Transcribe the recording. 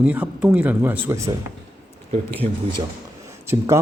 합동이라는 걸 알 수가 있어요. 그래프 개형 보이죠? 지금.